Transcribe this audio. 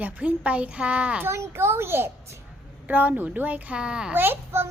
อย่าเพิ่งไปค่ะ Don't go yet. รอหนูด้วยค่ะ Wait for